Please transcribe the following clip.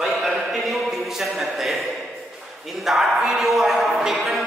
By continued division method. In that video I have taken